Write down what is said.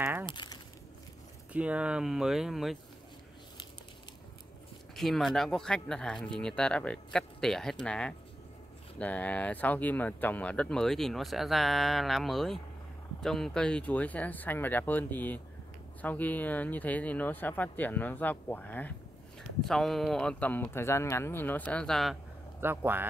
Này. Khi mà đã có khách đặt hàng thì người ta đã phải cắt tỉa hết lá, để sau khi mà trồng ở đất mới thì nó sẽ ra lá mới, trông cây chuối sẽ xanh và đẹp hơn. Thì sau khi như thế thì nó sẽ phát triển, nó ra quả. Sau tầm một thời gian ngắn thì nó sẽ ra quả.